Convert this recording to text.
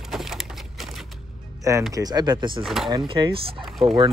End case. I bet this is an end case, but we're